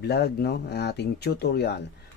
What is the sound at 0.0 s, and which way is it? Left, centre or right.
Speech, left.